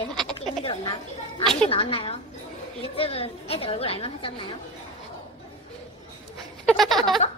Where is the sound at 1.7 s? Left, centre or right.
Left.